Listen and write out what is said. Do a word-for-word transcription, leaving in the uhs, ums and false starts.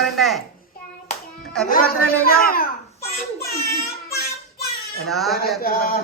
Happy birthday Nino. എല്ലാവർക്കും.